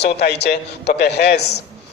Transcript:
શું થાય છે? તો કે હેઝ.